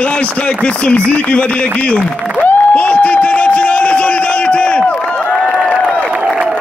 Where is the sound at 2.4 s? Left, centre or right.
Left.